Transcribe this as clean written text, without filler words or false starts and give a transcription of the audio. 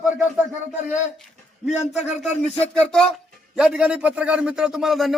प्रकारचा खरं तर हे मी यांचा खरं तर निषेध करतो. या ठिकाणी पत्रकार मित्र, तुम्हाला धन्यवाद.